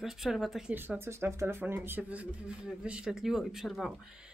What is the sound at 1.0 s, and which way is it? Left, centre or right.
Speech, right.